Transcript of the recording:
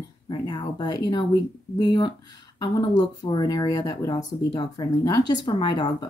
right now, but you know, I want to look for an area that would also be dog friendly, not just for my dog, but